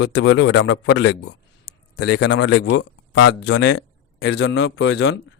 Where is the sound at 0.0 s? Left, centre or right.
Left.